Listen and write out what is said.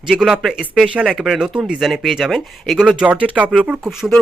যেগুলো আপনার স্পেশাল একেবারে নতুন ডিজাইনে পেয়ে যাবেন। এগুলো জর্জেট কাপড়ের উপর খুব সুন্দর।